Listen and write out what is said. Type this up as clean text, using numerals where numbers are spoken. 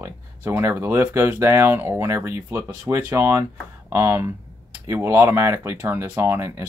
So whenever the lift goes down or whenever you flip a switch on, it will automatically turn this on and